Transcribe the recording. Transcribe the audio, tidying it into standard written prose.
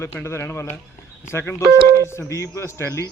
پنڈ دا رہن والا ہے۔ سیکنڈ دوشی سندیپ سٹیلی۔